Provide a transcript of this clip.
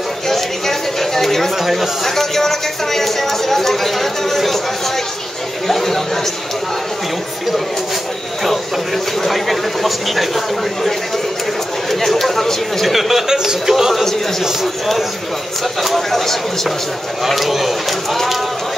入ります。中京のお客様いらっしゃいましたら、先カウンターまでお越しください。僕4000海外で飛ばして2台どうする。いや、ここは楽しみましょう。ここは楽しみましょう。マジか。楽しみとしましょう。なるほど。